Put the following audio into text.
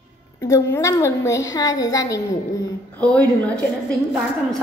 Dùng 5 phần 12 thời gian để ngủ. Thôi đừng nói chuyện nữa, tính toán xong.